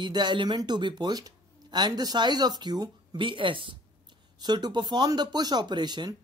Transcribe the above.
The element to be pushed and the size of queue be S. So to perform the push operation,